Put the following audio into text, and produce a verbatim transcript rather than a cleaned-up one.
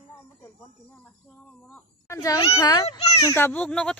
Jangkha chwng tabuk nogo.